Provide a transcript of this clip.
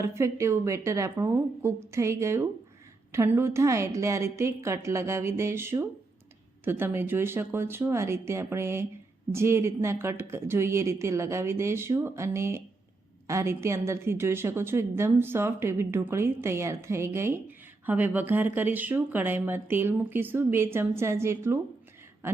Perfect એવું better આપણું cook થઈ ગયું. ઠંડુ થાય એટલે આ રીતે કટ લગાવી દઈશું. તો તમે જોઈ શકો છો, આ રીતે આપણે જે રીતના કટ જોઈએ એ રીતે લગાવી દઈશું અને આ રીતે અંદરથી જોઈ શકો છો, એકદમ સોફ્ટ એવી ઢોકળી તૈયાર થઈ ગઈ. હવે વઘાર કરીશું. કઢાઈમાં તેલ મૂકીશું 2 ચમચા જેટલું.